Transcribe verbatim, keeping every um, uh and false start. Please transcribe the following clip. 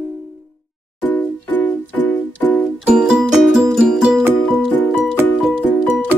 (no speech)